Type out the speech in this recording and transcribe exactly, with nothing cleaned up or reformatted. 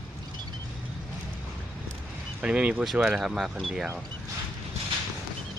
วันนี้ไม่มีผู้ช่วยเลยครับ มาคนเดียว